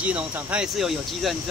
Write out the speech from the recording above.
机农场，它也是有有机认证。